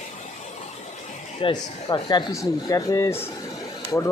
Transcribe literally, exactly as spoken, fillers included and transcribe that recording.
Guys, ka cabbage ni cabbage.